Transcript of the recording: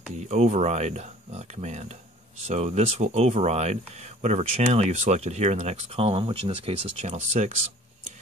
The override command. So this will override whatever channel you've selected here in the next column, which in this case is channel 6.